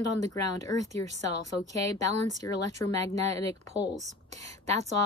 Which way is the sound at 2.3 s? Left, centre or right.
Centre.